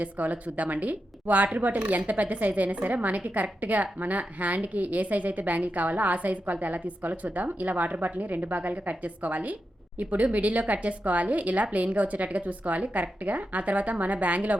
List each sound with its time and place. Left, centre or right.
0.0 s a woman's voice: right